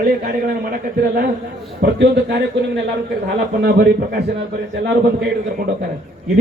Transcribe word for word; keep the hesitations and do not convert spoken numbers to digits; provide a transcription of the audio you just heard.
ಒಳ್ಳೆಯ ಕಾರ್ಯಗಳನ್ನು ಮಾಡಕತ್ತಿರಲ್ಲ. ಪ್ರತಿಯೊಂದು ಕಾರ್ಯಕ್ಕೂ ನಿಮ್ಮನ್ನ ಎಲ್ಲಾರು ಕರೆದು ಹಾಲಪ್ಪನ ಬರೀ, ಪ್ರಕಾಶನ ಬರೀ ಅಂತ ಎಲ್ಲಾರು ಬಂದು ಕೈ ಹಿಡಿದು ಕರ್ಕೊಂಡು ಹೋಗ್ತಾರೆ. ಇದೇ.